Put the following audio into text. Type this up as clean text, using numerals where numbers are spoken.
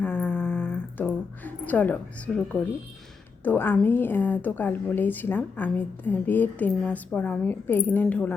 তো চলো শুরু করি। তো আমি তো কাল বলেইছিলাম, আমি বিয়ের 3 মাস পর আমি প্রেগনেন্ট হলাম।